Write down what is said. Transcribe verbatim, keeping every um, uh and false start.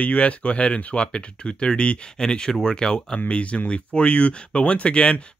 U S, go ahead and swap it to two thirty and it should work out amazingly for you. But once again,